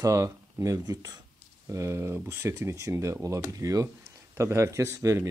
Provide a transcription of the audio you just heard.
Mevcut bu setin içinde olabiliyor. Tabi herkes vermiyor.